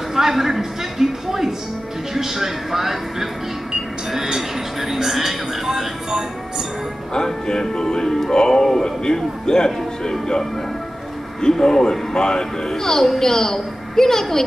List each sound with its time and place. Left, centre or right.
0.1 s a sound: centre
4.4 s music: centre
7.2 s music: left
11.5 s a man's voice: centre